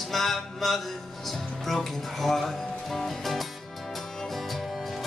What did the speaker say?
My mother's broken heart.